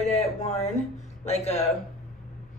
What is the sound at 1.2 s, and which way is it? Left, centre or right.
Speech, centre.